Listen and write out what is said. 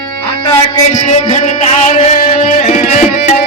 आता कैसे घरदार?